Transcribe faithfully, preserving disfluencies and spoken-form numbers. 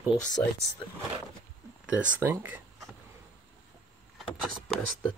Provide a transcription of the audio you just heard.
Both sides this thing. Just press the